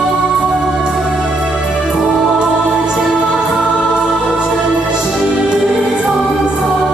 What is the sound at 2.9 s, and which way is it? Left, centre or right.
Music, centre.